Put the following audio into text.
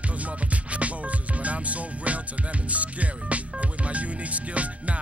Those mother posers, but I'm so real to them it's scary. And with my unique skills, nah.